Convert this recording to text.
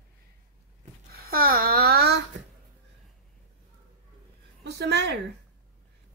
Huh? What's the matter?